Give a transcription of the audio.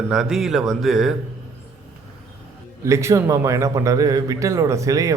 நதியில் வந்து லக்ஷ்மண் மாமா என்ன பண்ணுறாரு, விட்டலோட சிலையை